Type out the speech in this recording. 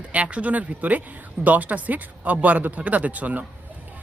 100 জনের ভিতরে 10টা সিট বরাদ্দ থাকে তাদের জন্য।